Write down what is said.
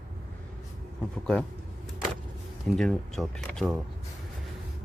한번 볼까요? 엔진.